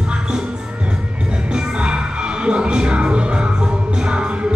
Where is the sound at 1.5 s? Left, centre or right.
Centre.